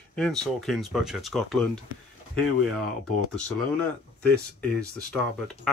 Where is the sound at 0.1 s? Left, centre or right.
Centre.